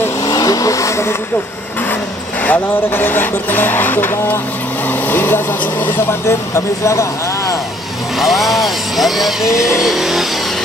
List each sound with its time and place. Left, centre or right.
0.2 s vehicle: left
2.4 s speech: left
6.2 s speech: left
8.2 s speech: centre
9.8 s vehicle: centre